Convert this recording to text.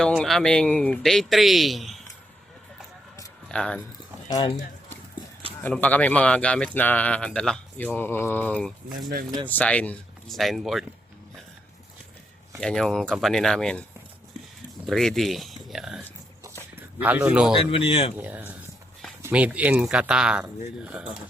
Yung aming day 3. Yan. Yan. Meron pa kami mga gamit na dala. Yung signboard. Yan. Yan yung company namin. Brady. Yan. Alonor. Yan. Made in Qatar.